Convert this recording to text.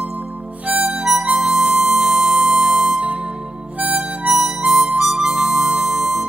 (no speech)